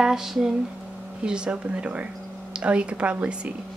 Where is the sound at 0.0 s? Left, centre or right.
Centre.